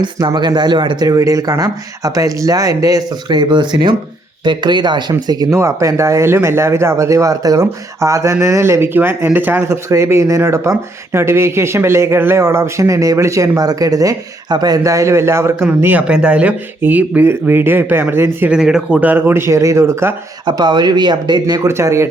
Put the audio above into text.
നമുക്ക് എന്തായാലും അടുത്തൊരു വീഡിയോയിൽ കാണാം. അപ്പോൾ എല്ലാ എന്റെ സബ്സ്ക്രൈബേഴ്സിനും ബക്രീദ് ആശംസിക്കുന്നു. അപ്പോൾ എന്തായാലും എല്ലാവിധ അവധി വാർത്തകളും ആദ്യം തന്നെ ലഭിക്കുവാൻ എന്റെ channel subscribe ചെയ്യുന്നതിനോടൊപ്പം notification ബെല്ലൈക്കണിലെ all option enable ചെയ്യാൻ മറക്കരുത്. അപ്പോൾ എന്തായാലും എല്ലാവർക്കും നന്ദി. അപ്പോൾ എന്തായാലും ഈ വീഡിയോ ഇപ്പോൾ എമർജൻസി നിങ്ങളുടെ കൂട്ടുകാർക്ക് കൂടി ഷെയർ ചെയ്ത് കൊടുക്കുക. അപ്പോൾ അവർ ഈ അപ്ഡേറ്റിനെ കുറിച്ച് അറിയട്ടെ.